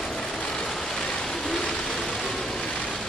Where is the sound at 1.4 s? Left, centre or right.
Centre.